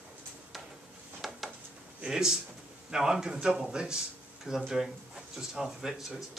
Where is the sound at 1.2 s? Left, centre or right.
Centre.